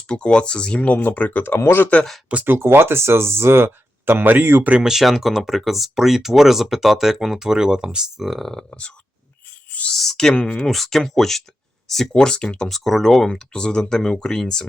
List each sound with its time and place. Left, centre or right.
0.1 s speech: centre
0.9 s speech: left
1.5 s speech: left
2.5 s speech: right
4.8 s speech: centre
8.3 s speech: centre
9.9 s speech: centre
10.7 s speech: centre
12.1 s speech: centre
12.6 s speech: centre